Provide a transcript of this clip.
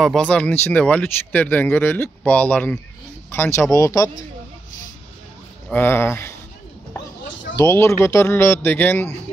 Базардын ичинде валютчиктерден көрөлүк, бааларын канча болуп атат. Доллар көтөрүлөт деген.